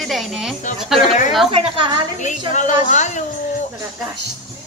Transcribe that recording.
Day ne? Okay, nakahalin mo siya. Halo-halo. Naka-cash.